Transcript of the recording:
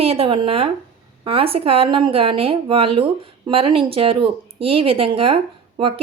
మీద ఉన్న ఆశ కారణంగానే వాళ్ళు మరణించారు. ఈ విధంగా.